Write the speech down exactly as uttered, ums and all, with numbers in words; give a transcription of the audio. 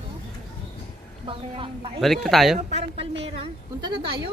Balik na tayo. Parang palmera. Punta na tayo.